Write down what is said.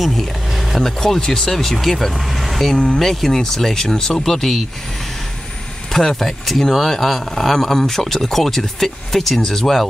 Here and the quality of service you've given in making the installation so bloody perfect. You know, I'm shocked at the quality of the fittings as well.